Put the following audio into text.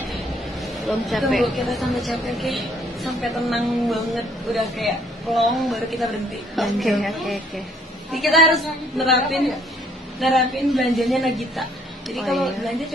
Belum capek. Tunggu kita sampai capek, oke? Sampai tenang banget, udah kayak plong baru kita berhenti. Oke. Jadi kita harus nerapin belanjanya Nagita. Jadi kalau belanja.